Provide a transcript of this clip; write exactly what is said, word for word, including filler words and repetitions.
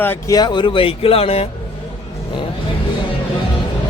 ആക്കിയ ഒരു വെഹിക്കിളാണ്.